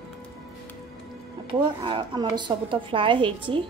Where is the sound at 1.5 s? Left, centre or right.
Centre.